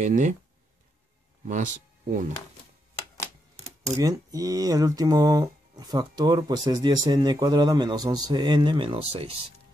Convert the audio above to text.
N más 1. Muy bien, y el último factor pues es 10n cuadrada menos 11n menos 6.